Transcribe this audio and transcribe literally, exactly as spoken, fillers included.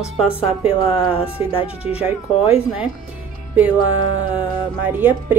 Vamos passar pela cidade de Jaicós, né? Pela Maria Preta.